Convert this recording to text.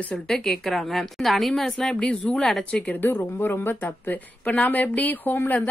சொல்லிட்டு கேக்குறாங்க. இந்த அனிமல்ஸ் எல்லாம் எப்படி ஜூல அடைச்சி வைக்கிறது ரொம்ப ரொம்ப தப்பு. இப்ப நாம எப்படி ஹோம்ல இருந்து